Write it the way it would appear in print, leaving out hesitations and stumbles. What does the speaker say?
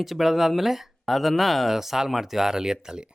ಇಂಚು ಬೆಳೆದಾದ್ಮೇಲೆ ಅದನ್ನು ಸಾಲು ಮಾಡ್ತೀವಿ ಆರಲ್ಲಿ ಎತ್ತಲ್ಲಿ.